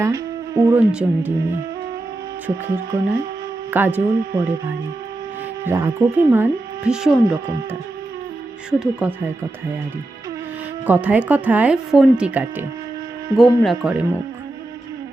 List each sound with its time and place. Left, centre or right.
0.0 s speech: centre
2.9 s speech: centre
5.6 s speech: centre
8.8 s speech: centre
10.8 s speech: centre